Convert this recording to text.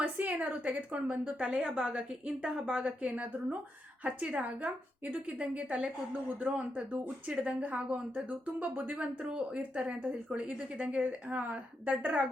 ಮಸಿ ಏನಾದ್ರು ತೆಗೆದುಕೊಂಡು ಬಂದು ತಲೆಯ ಭಾಗಕ್ಕೆ, ಇಂತಹ ಭಾಗಕ್ಕೆ ಏನಾದ್ರೂ ಹಚ್ಚಿದಾಗ ಇದಕ್ಕಿದ್ದಂಗೆ ತಲೆ ಕೂದಲು ಉದುರೋ ಅಂಥದ್ದು, ಹುಚ್ಚಿಡ್ದಂಗೆ ಆಗೋ ಅಂಥದ್ದು, ತುಂಬ ಬುದ್ಧಿವಂತರು ಇರ್ತಾರೆ ಅಂತ ತಿಳ್ಕೊಳ್ಳಿ, ಇದಕ್ಕಿದ್ದಂಗೆ ದಡ್ಡರಾಗೋ.